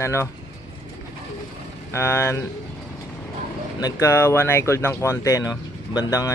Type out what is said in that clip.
Ano, nagka one eye cold ng konti, no? Bandang.